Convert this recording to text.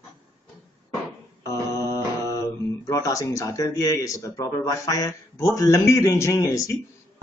Broadcasting start कर दिया है। ये इस वक्त प्रॉपर वाईफाई है, बहुत लंबी रेंज नहीं है इसकी।